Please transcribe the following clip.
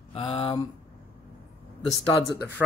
The studs at the front.